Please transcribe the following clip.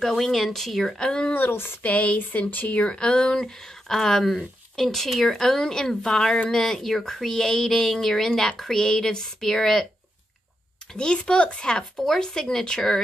Going into your own little space, into your own environment. You're creating, you're in that creative spirit. These books have 4 signatures.